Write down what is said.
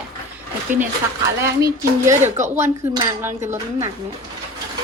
Happiness สาขาแรกนี่กินเยอะเดี๋ยวก็อ้วนคืนมากำลังจะลดน้ำหนักเนี่ย